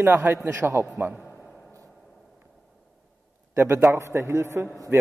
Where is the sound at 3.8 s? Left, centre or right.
Right.